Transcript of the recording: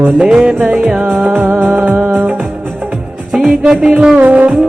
లేనయ్యా. చీకటిలో.